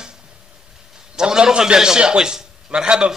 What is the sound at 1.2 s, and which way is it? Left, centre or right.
A man's voice, centre.